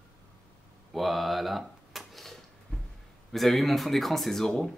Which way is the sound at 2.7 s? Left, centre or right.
Left.